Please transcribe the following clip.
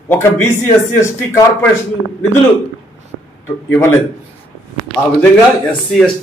ఒక BC SC ST corporation నిధులు ఇవ్వలేదు. ఆ విధంగా ఎస్సీ ఎస్టీ.